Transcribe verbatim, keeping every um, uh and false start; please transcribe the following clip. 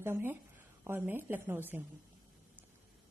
है और मैं लखनऊ से हूँ।